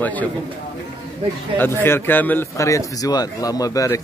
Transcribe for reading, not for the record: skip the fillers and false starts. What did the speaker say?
تشوفوا هذا الخير كامل في قرية فزوان، اللهم بارك.